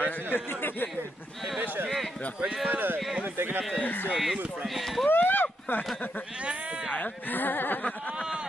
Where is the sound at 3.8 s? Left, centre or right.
Left.